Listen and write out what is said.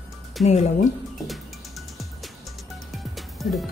നീളവും എടുക്കാം.